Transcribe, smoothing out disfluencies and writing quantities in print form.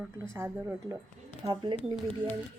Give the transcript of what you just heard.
રોટલો, સાદો રોટલો, પાપલેટની બિરયાની.